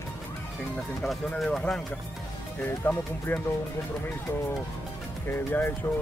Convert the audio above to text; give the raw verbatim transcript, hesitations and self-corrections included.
En las instalaciones de Barranca. Eh, estamos cumpliendo un compromiso que había hecho.